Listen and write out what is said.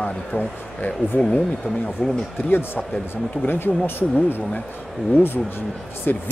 Então, o volume também, a volumetria de satélites é muito grande e o nosso uso, né? O uso de serviços.